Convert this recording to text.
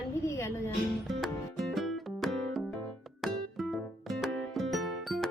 দিয়ে গেল জানো।